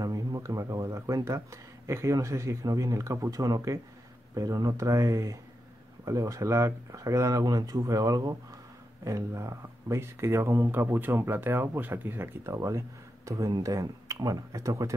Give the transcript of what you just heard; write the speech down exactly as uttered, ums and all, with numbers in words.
Ahora mismo que me acabo de dar cuenta, es que yo no sé si es que no viene el capuchón o qué, pero no trae, ¿vale? O se la, se ha quedado en algún enchufe o algo. En la, ¿veis que lleva como un capuchón plateado? Pues aquí se ha quitado, ¿vale? Entonces, bueno, esto es cuestión.